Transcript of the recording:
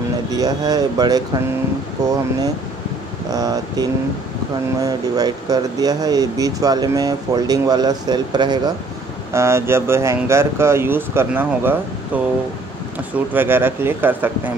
हमने दिया है। बड़े खंड को हमने 3 खंड में डिवाइड कर दिया है। ये बीच वाले में फोल्डिंग वाला सेल्फ रहेगा। जब हैंगर का यूज़ करना होगा तो सूट वगैरह के लिए कर सकते हैं।